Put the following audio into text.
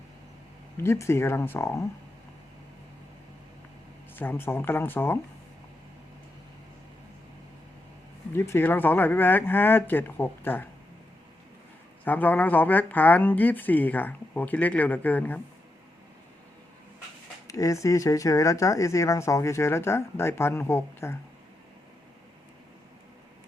24กำลังสอง32กำลังสอง24กำลังสองหน่อยพี่แบ๊ก576จ้ะ32กำลังสองแบ๊ก1024ค่ะโอ้คิดเลขเร็วเหลือเกินครับ AC เฉยๆแล้วจ้ะ AC กำลังสองเฉยๆแล้วจ้ะได้1,600จ้ะ